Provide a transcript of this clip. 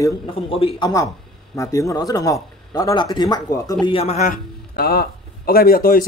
Tiếng nó không có bị ong ỏng mà tiếng của nó rất là ngọt. Đó, đó là cái thế mạnh của âm ly Yamaha. Đó. Ok, bây giờ tôi